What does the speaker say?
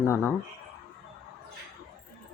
No.